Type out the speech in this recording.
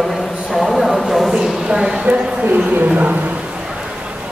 所有組別第一次召集。